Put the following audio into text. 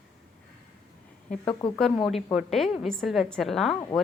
இப்போ குக்கர் மூடி போட்டு விசில் வச்சிடலாம்.